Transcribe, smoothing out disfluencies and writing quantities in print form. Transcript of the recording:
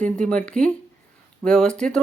ती मटकी व्यवस्थित.